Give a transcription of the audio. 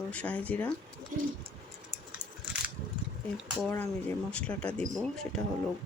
শাহিজিরা। এরপর আমি যে মশলাটা দিব সেটা হলো